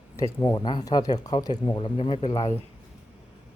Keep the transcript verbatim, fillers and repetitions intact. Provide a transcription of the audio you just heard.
Text Mode นะ ถ้าเข้า Text Mode แล้วมันจะไม่เป็นไร